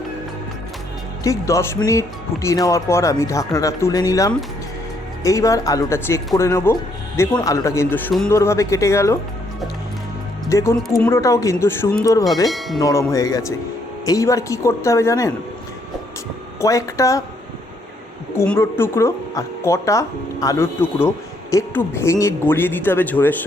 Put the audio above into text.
ঠিক 10 মিনিট ফুটিয়ে নেওয়ার পর আমি ঢাকনাটা তুলে নিলাম। এইবার আলুটা চেক করে নেব। দেখুন আলুটা কিন্তু সুন্দরভাবে কেটে গেল। দেখুন কুমড়োটাও কিন্তু সুন্দরভাবে নরম হয়ে গেছে। এইবার কি করতে হবে জানেন? কয়েকটা কুমড়োর টুকরো আর কটা আলুর টুকরো একটু ভেঙে গলিয়ে দিতে হবে ঝোলের।